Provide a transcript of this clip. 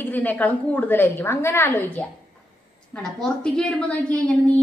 ഡിഗ്രീനേക്കാളും കൂടുതലായിരിക്കും. അങ്ങനെ ആലോചിക്കുക. കണ്ട, പുറത്തേക്ക് വരുമ്പോ നോക്കിയാൽ ഇങ്ങനെ.